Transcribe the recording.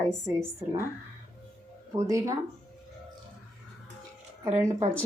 Rice చేస్తున్నా. పుదీనా, 2 పచ్చి.